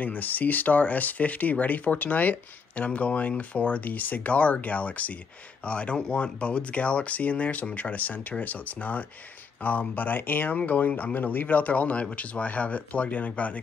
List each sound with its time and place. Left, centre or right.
0.0 s speech: left